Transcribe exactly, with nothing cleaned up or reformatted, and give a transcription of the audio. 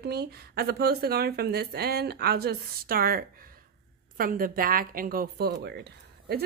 Me, as opposed to going from this end, I'll just start from the back and go forward. It